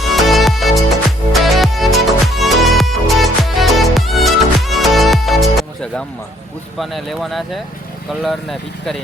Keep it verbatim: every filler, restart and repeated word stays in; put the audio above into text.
છે ગામમાં પુષ્પાને લેવાના છે કલર ને પિચકારી.